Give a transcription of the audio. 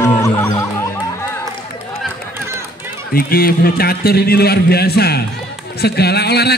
Iki catur ini luar biasa. Segala olahraga.